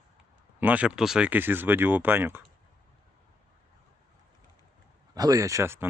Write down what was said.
Начебто це якийсь із видів опеньок. Але я чесно